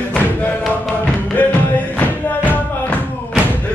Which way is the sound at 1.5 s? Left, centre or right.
Left.